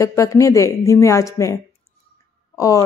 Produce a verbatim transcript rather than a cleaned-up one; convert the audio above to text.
तक पकने दें धीमे आंच में। और।